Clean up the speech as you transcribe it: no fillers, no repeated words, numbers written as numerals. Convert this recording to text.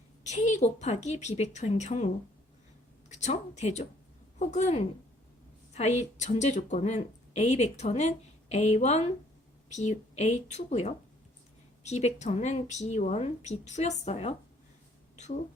K 곱하기 B 벡터인 경우, 그쵸? 되죠. 혹은 이 전제 조건은 A 벡터는 A1, B, A2고요. B 벡터는 B1, B2였어요. 2.